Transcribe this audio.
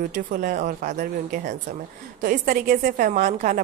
Beautiful है और father भी उनके हैंडसम है। तो इस तरीके से फहमान खान।